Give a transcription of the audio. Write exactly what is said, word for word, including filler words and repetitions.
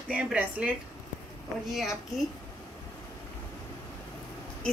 हैं ब्रेसलेट और ये आपकी।